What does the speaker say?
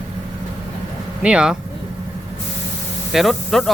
นี่เหรอ แต่รถ